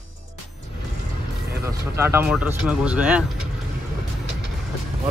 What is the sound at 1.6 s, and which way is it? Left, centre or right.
Speech, centre.